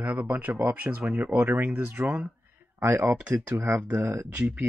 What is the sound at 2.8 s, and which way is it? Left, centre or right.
Speech, right.